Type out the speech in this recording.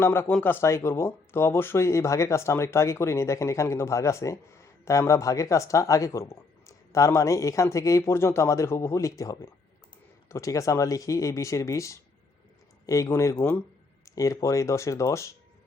আমরা কোন কাজটা আগে করব? তো অবশ্যই এই ভাগের কাজটা আমরা একটু আগে করে নিই। দেখেন এখানে কিন্তু ভাগ আছে, তাই আমরা ভাগের কাজটা আগে করব। তার মানে এখান থেকে এই পর্যন্ত আমাদের হুবহু লিখতে হবে। তো ঠিক আছে, আমরা লিখি এই 20-এর 20, এই গুণের গুণ, এরপরে এই 10-এর 10।